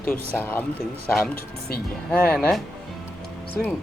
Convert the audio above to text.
3.3 ถึง 3.45 นะ ซึ่ง